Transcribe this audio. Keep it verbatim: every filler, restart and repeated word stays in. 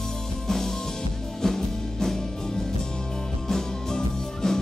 (no speech)